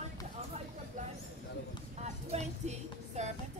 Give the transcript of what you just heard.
To 100 blanks at 20, serving.